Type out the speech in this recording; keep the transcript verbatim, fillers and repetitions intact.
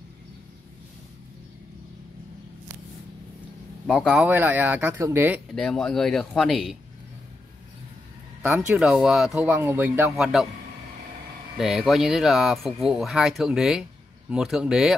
Báo cáo với lại các thượng đế để mọi người được hoan hỉ. Tám chiếc đầu thâu băng của mình đang hoạt động để coi như thế là phục vụ hai thượng đế, một thượng đế.